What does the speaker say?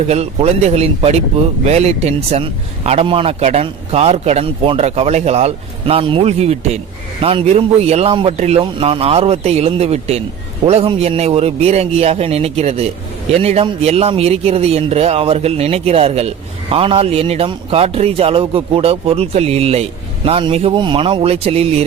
குழந்தைகளின் படிப்பு, வேலை டென்ஷன், அடமான கடன், கார் கடன் போன்ற கவலைகளால் நான் மூழ்கிவிட்டேன். நான் விரும்பும் எல்லாவற்றிலும் நான் ஆர்வத்தை இழந்துவிட்டேன். உலகம் என்னை ஒரு பீரங்கியாக நினைக்கிறது. என்னிடம் எல்லாம் இருக்கிறது என்று அவர்கள் நினைக்கிறார்கள். ஆனால் என்னிடம் காட்ரேஜ் அளவுக்கு கூட பொருட்கள் இல்லை. நான் மிகவும் மன உளைச்சலில்.